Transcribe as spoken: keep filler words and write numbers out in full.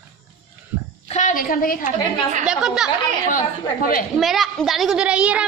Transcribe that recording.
খা, এখান থেকে খা। দেখো তো। হবে। मेरा दादी को जरा ये रहा।